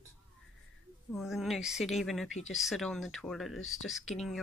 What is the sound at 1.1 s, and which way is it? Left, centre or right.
A woman's voice, centre.